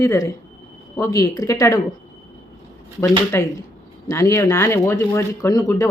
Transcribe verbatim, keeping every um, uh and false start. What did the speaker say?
ಇದ್ದಾರೆ, ಹೋಗಿ ಕ್ರಿಕೆಟ್ ಆಡೋಗು. ಬಂದ್ಬಿಟ್ಟ ಇಲ್ಲಿ. ನನಗೆ ನಾನೇ ಓದಿ ಓದಿ ಕಣ್ಣು ಗುಡ್ಡೆ.